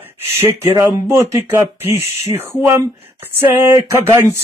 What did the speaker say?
Siekiera, motyka, piści chłam, chce kagańca.